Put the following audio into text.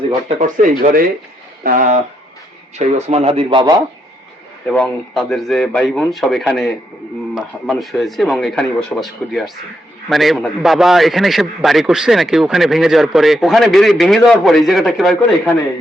যে ঘরটা করছে এই ঘরে সেই ওসমান হাদির বাবা এবং তাদের যে ভাই বোন সব এখানে মানুষ হয়েছে এবং এখানেই বসবাস করে আসছে। মানে বাবা এখানে এসে বাড়ি করছে নাকি ওখানে ভেঙে যাওয়ার পরে? ওখানে ভেঙে যাওয়ার পরে এই জায়গাটা ক্রয় করে এখানে।